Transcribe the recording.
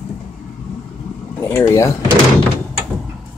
An area.